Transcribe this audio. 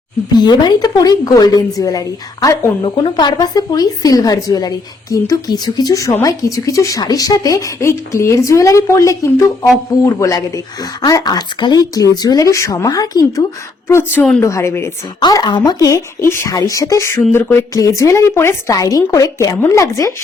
বিয়ে বাড়িতে পরি গোল্ডেন জুয়েলারি, আর অন্য কোনো পারপাসে পরি সিলভার জুয়েলারি, কিন্তু কিছু কিছু সময় কিছু কিছু শাড়ির সাথে এই ক্লের জুয়েলারি পরলে কিন্তু অপূর্ব লাগে দেখতে। আর আজকাল এই ক্লে জুয়েলারির সমাহার কিন্তু প্রচন্ড হারে বেড়েছে। আর আমাকে এই শাড়ির সাথে সুন্দর করে ক্লে জুয়েলারি পরে স্টাইলিং করে কেমন লাগছে।